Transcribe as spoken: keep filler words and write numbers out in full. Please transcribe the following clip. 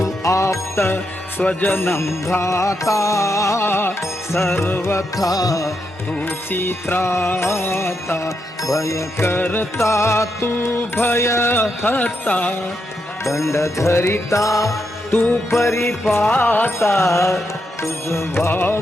आप्त स्वजनं भ्राता, सर्वथा तूची त्राता, भय करता तू भय हर्ता. दंड धरिता तू परिपाता. तुझ.